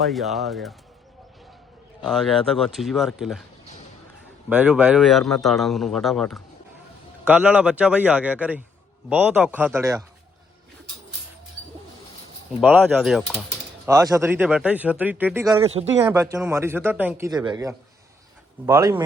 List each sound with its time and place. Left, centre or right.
0.0 s a man's voice: centre
2.0 s a man's voice: centre
4.4 s a man's voice: centre
12.6 s a man's voice: centre
15.6 s speech: centre